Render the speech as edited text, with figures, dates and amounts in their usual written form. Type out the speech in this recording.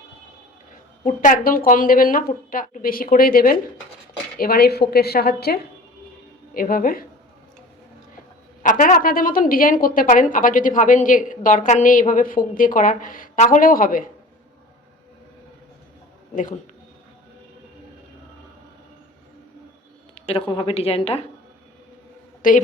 পুরটা একদম কম দেবেন না, পুরটা একটু বেশি করেই দেবেন। এবার এই ফোকের সাহায্যে এভাবে আপনারা আপনাদের মতন ডিজাইন করতে পারেন। আবার যদি ভাবেন যে দরকার নেই এভাবে ফোক দিয়ে করার, তাহলেও হবে। দেখুন এরকম হবে ডিজাইনটা। তো।